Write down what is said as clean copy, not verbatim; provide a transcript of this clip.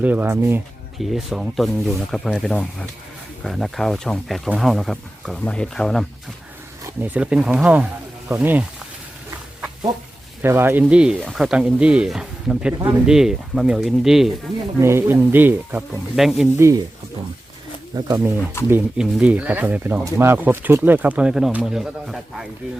เลยว่ามีผีสองตนอยู่นะครับพ่อแม่พี่น้องครับก็นักข่าวช่อง8ของเฮานะครับ ก็มาเฮ็ดข่าวนำครับ นี่ศิลปินของเฮาก็มี แพรวาอินดี้ข้าวตังอินดี้น้ำเพชรอินดี้มะเหมียวอินดี้เนอินดี้ครับผมแบงค์อินดี้ครับผม แล้วก็มีบีมอินดี้ครับพ่อแม่พี่น้องมาครบชุดเลยครับพ่อแม่พี่น้องมื้อนี้ครับ จัดฉากอีกที.